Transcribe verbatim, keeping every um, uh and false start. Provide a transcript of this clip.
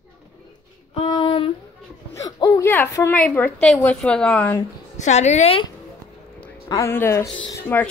Um, oh yeah, for my birthday, which was on Saturday, on the March.